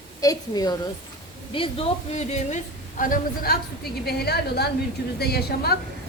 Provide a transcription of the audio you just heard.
Etmiyoruz. Biz doğup büyüdüğümüz anamızın ak sütü gibi helal olan mülkümüzde yaşamak.